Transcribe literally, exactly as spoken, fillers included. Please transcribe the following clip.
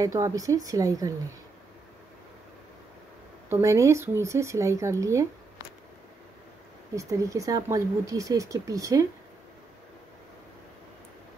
तो आप इसे सिलाई कर लें। तो मैंने ये सुई से सिलाई कर ली है। इस तरीके से आप मजबूती से इसके पीछे।